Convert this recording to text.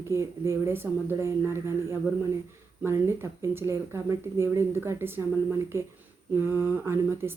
దేవుడే సమర్థుడై ఉన్నారు కానీ ఎవరు మనల్ని తప్పించలేరు. కాబట్టి దేవుడు ఎందుకు అట్టి శ్రమలు మనకి అనుమతిస్తారు?